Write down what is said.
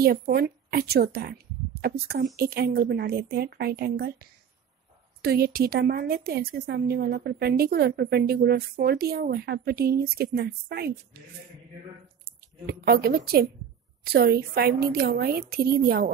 Upon H होता है। अब इसका हम एक एंगल बना लेते हैं, राइट एंगल। तो ये थीटा मान लेते हैं, इसके सामने वाला परपेंडिकुलर, परपेंडिकुलर 4 दिया हुआ है, हाइपोटेनियस कितना है 5। ओके बच्चे, सॉरी 5 नहीं दिया हुआ है, ये 3 दिया हुआ।